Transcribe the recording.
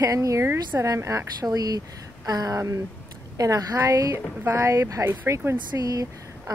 10 years that I'm actually in a high vibe, high frequency.